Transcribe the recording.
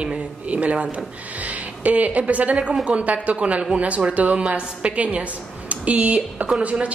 Y me levantan. Empecé a tener como contacto con algunas, sobre todo más pequeñas, y conocí a una